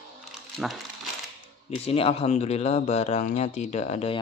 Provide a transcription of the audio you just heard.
Nah, di sini alhamdulillah barangnya tidak ada yang